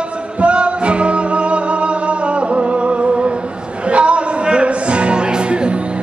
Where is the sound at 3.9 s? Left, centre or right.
Right.